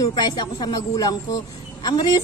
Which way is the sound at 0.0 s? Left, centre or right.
Left.